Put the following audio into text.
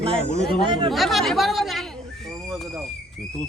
ভাবি, বড় ভাবি।